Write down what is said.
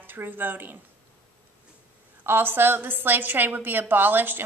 through voting. Also, the slave trade would be abolished.